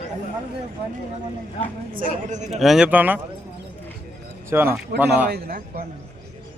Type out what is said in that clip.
ఏం చెప్తావున్నా శివనా? మన.